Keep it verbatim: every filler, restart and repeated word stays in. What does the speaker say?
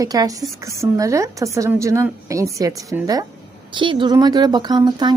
Şekersiz kısımları tasarımcının inisiyatifinde. Ki duruma göre bakanlıktan.